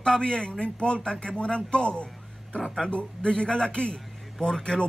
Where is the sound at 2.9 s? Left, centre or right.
Left.